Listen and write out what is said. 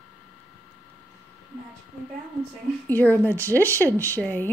Magically balancing. You're a magician, Shane.